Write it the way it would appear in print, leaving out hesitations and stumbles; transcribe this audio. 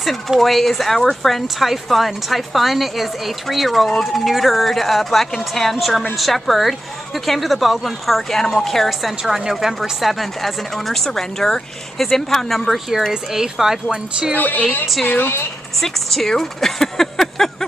Boy is our friend Typhon. Typhon is a 3-year-old neutered black and tan German Shepherd who came to the Baldwin Park Animal Care Center on November 7th as an owner surrender. His impound number here is A5128262.